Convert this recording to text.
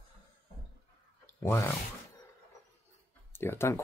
Wow. Yeah, I don't